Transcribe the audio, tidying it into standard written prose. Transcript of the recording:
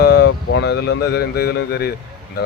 போன இதுலேருந்தும் சரி, இந்த இதுலேயும் சரி, இந்த.